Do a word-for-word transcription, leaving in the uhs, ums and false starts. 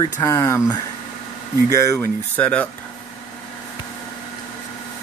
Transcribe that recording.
Every time you go and you set up